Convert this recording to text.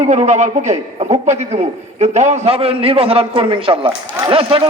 করুক আমার বুকে, বুক পাতি দেবো, কিন্তু দেওয়ান সাহেবের নির্বাচন আমি করবো ইনশাল্লাহ।